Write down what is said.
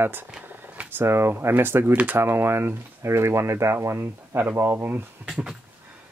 So I missed the Gudetama one. I really wanted that one out of all of them.